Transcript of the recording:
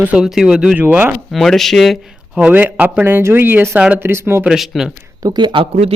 સૌથી વધુ જોવા મળશે. હવે આપણે જોઈએ 37મો પ્રશ્ન. તો કે આકૃતિ.